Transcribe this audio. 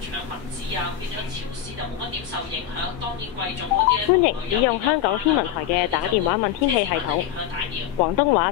搶物資啊，變咗超市就冇乜點受影響。當然貴重嗰啲咧。歡迎使用香港天文台嘅打電話問天氣系統。影響大啲。廣東話。